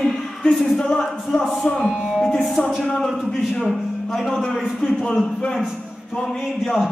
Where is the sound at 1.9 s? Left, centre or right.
Centre.